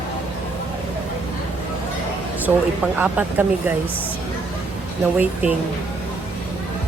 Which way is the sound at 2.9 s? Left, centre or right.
Centre.